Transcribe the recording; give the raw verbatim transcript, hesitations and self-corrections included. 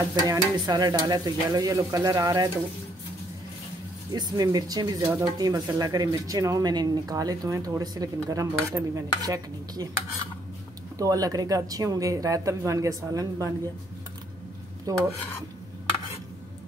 बिरयानी मसाला डाला है तो yellow yellow colour आ रहा है, तो इसमें मिर्चें भी ज़्यादा होती हैं। बस अल्लाह करे मिर्चें ना हो। मैंने निकाले तो हैं थोड़े से, लेकिन गर्म बहुत है, अभी मैंने चेक नहीं किए। तो अल्लाह करेगा अच्छे होंगे। रायता भी बन गया, सालन भी बन गया। तो।